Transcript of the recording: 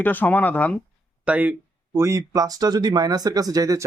দুইটা সমান আধান, তাই ওই প্লাসটা যদি মাইনাসের কাছে যাইতে চায়।